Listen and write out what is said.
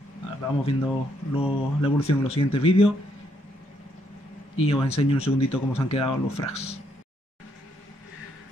Vamos viendo la evolución en los siguientes vídeos y os enseño un segundito cómo se han quedado los frags.